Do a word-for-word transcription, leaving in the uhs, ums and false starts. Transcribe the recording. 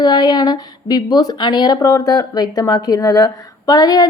ാണ് big boss അണിയറ പ്രവർത്തകർ വ്യക്തമാക്കിയിരുന്നത്. വളരെയധികം.